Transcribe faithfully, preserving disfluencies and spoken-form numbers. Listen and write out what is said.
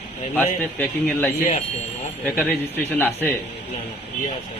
ফার্স্টে প্যাকিং এর লাইসেন্স। ইয়ে আছে আমার। প্যাকার রেজিস্ট্রেশন আছে? না না, ইয়ে আছে।